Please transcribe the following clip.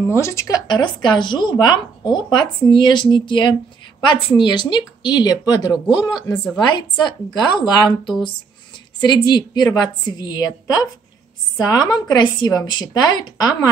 Немножечко расскажу вам о подснежнике. Подснежник или по-другому называется галантус. Среди первоцветов самым красивым считают